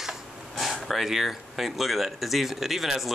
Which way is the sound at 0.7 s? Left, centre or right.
Centre.